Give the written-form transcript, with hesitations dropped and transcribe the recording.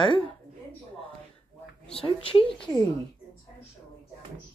So cheeky.